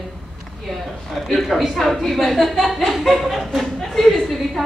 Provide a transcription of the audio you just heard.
Here. Without even, seriously, without.